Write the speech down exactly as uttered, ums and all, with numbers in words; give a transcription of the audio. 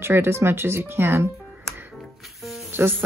It as much as you can. Just